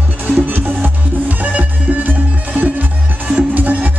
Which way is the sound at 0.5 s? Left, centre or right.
Right.